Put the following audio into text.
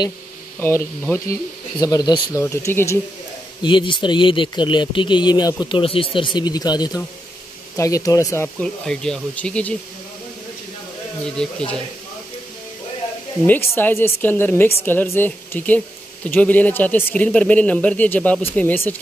और बहुत ही ज़बरदस्त लॉट है, ठीक है जी। ये जिस तरह ये देख कर ले आप, ठीक है। ये मैं आपको थोड़ा सा इस तरह से भी दिखा देता हूँ ताकि थोड़ा सा आपको आइडिया हो, ठीक है जी। ये देखते जाए, मिक्स साइज़ है इसके अंदर, मिक्स कलर्स है, ठीक है। तो जो भी लेना चाहते हैं स्क्रीन पर मैंने नंबर दिया, जब आप उसमें मैसेज।